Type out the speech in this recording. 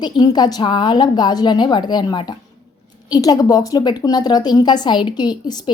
ఇంకా చాలా గాజులు అనేవి పడతాయి అన్నమాట. ఇట్లాగ బాక్స్లో పెట్టుకున్న తర్వాత ఇంకా సైడ్కి.